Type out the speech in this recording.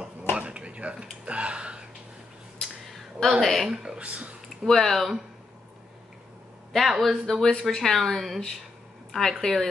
Want to drink it. Okay. Well, that was the Whisper Challenge. I clearly